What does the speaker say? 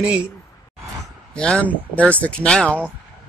Neat. And there's the canal.